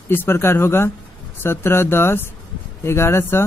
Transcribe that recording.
इस प्रकार होगा 17 10 1100।